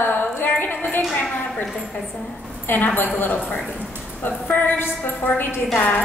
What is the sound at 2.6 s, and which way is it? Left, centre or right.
Speech, left.